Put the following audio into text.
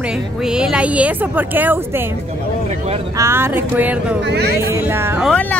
Huela, ¿y eso por qué usted? Recuerdo. Ah, recuerdo, huela. Hola.